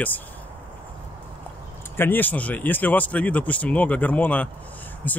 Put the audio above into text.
Конечно же, если у вас в крови, допустим, много гормона